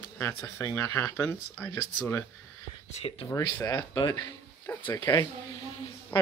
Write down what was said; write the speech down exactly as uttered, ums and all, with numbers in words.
That's a thing that happens. I just sort of hit the roof there, but that's okay. I